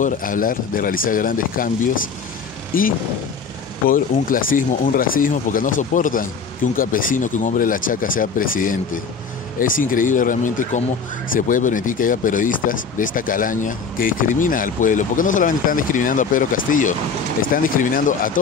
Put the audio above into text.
Hablar de realizar grandes cambios y por un clasismo, un racismo, porque no soportan que un campesino, que un hombre de la chaca sea presidente. Es increíble realmente cómo se puede permitir que haya periodistas de esta calaña que discriminan al pueblo, porque no solamente están discriminando a Pedro Castillo, están discriminando a todos.